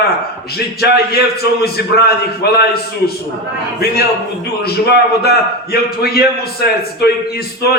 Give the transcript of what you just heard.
Життя є в цьому зібранні, хвала Ісусу. Він є, жива вода є в твоєму серці, той источник.